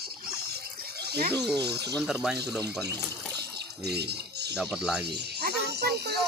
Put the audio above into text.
Itu sebentar banyak sudah umpan. Ih, dapat lagi. Ada umpan.